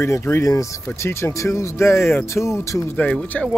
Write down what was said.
Greetings, greetings for Teaching Tuesday or Tool Tuesday, whichever